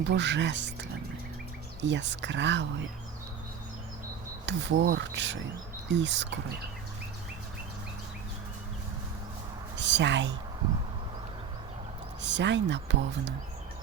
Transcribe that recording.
Божественною, яскравою, творчою іскрою. Сяй, сяй наповну.